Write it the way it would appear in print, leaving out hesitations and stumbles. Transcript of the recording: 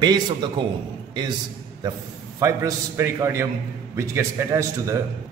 Base of the cone is the fibrous pericardium, which gets attached to the